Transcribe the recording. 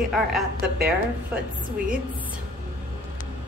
We are at the Barefoot Suites.